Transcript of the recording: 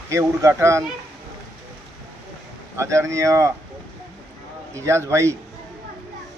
हे उद्घाटन आदरणीय इजाजभाई.